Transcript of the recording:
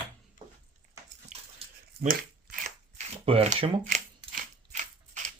Ми перчимо.